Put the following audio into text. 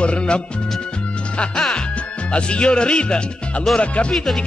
Ah, ah, la signora Rita allora ha capito di